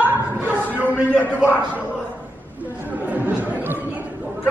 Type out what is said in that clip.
Если у меня два желания.